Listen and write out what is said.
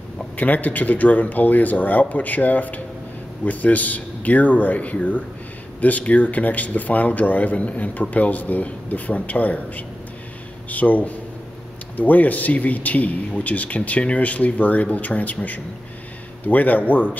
Connected to the driven pulley is our output shaft with this gear right here. This gear connects to the final drive and propels the front tires. So the way a CVT, which is continuously variable transmission, the way that works